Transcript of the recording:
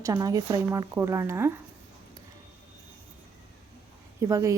ಚೆನ್ನಾಗಿ ಫ್ರೈ ಮಾಡ್ಕೊಳ್ಳೋಣ. ಇವಾಗ.